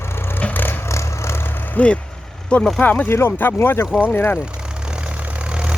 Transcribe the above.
นี่ต้นมะพร้าวมันสิล้มทับหัวเจ้าของนี่นะนี่